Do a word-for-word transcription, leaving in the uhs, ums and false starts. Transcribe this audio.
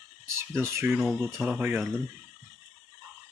Bir de suyun olduğu tarafa geldim.